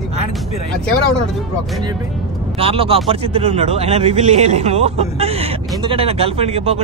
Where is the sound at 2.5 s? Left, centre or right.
Centre.